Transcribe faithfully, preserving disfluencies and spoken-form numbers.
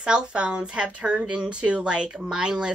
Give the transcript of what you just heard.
Cell phones have turned into like mindless